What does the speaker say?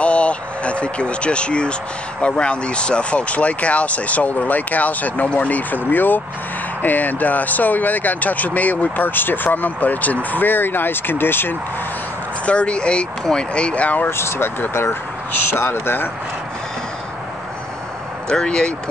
All. I think it was just used around these folks' lake house. They sold their lake house, had no more need for the mule. And so they got in touch with me and we purchased it from them, but it's in very nice condition. 38.8 hours. Let's see if I can get a better shot of that. 38.